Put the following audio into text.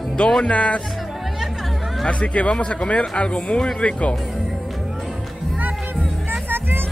Donas. Así que vamos a comer algo muy rico.